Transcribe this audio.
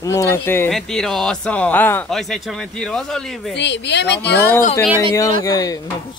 Como este. Mentiroso. Ah. Hoy se ha hecho mentiroso, Olive. Sí, bien mentiroso. No, ustedes me dijeron que me